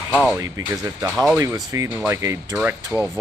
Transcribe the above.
Holley, because if the Holley was feeding like a direct 12